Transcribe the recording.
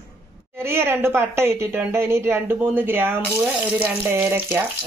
ചെറിയ 2 പട്ട ഇട്ടിട്ടുണ്ട്. ഇനി 2-3 ഗ്രാമ്പൂ, ഒരു 2 ഏലക്ക.